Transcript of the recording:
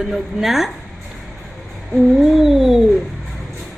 Tunog na U.